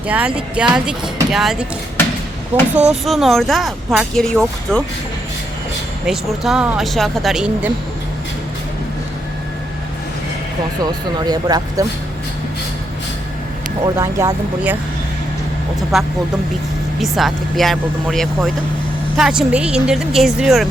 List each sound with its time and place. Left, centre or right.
0.1 s speech: centre
2.7 s speech: centre
6.1 s speech: centre
11.3 s speech: centre
13.8 s speech: centre
15.9 s speech: centre